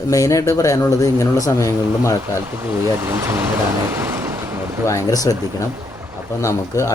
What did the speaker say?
മെയിനായിട്ട് പറയാനുള്ളത്, ഇങ്ങനെയുള്ള സമയങ്ങളിൽ മഴക്കാലത്ത് പോയി അധികം ചൂണ്ടിടാനായിട്ട് നിൽക്കുന്നിടത്ത് ഭയങ്കര ശ്രദ്ധിക്കണം. അപ്പോൾ നമുക്ക്.